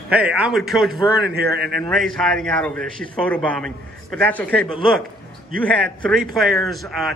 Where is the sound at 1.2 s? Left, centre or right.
Right.